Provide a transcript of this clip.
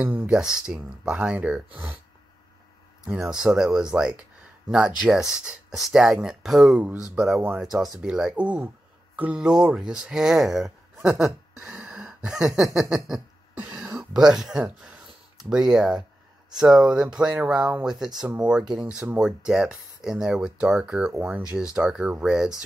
Gusting behind her. You know, so that was like not just a stagnant pose, but I wanted it to also be like, ooh, glorious hair. But yeah. So then playing around with it some more, getting some more depth in there with darker oranges, darker reds.